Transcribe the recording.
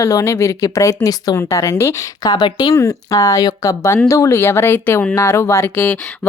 లోనే వీరికి ప్రయత్నిస్తూ ఉంటారండి. కాబట్టి ఆ యొక్క బంధువులు ఎవరైతే ఉన్నారో వారికి.